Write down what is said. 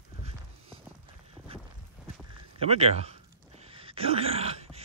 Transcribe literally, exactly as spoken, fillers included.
Come here, girl. Go, girl.